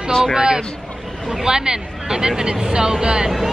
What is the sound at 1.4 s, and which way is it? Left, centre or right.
A woman's voice, right.